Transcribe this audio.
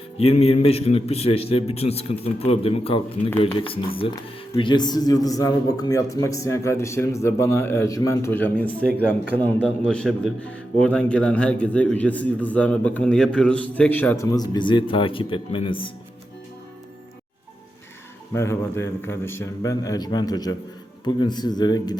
20-25 günlük bir süreçte bütün sıkıntının, problemin kalktığını göreceksinizdir. Ücretsiz yıldızname bakımı yaptırmak isteyen kardeşlerimiz de bana Ercüment Hocam Instagram kanalından ulaşabilir. Oradan gelen herkese ücretsiz yıldızname bakımını yapıyoruz. Tek şartımız bizi takip etmeniz. Merhaba değerli kardeşlerim, ben Ercüment Hoca. Bugün sizlere